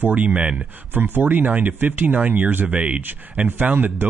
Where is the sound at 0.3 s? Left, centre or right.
Right.